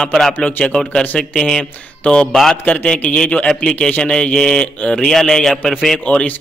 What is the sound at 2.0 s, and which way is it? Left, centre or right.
A man's voice, left.